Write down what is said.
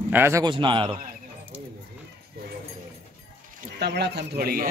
ऐसा कुछ ना यार, इतना बड़ा थन थोड़ी है।